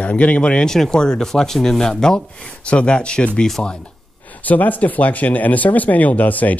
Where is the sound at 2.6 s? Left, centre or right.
Left.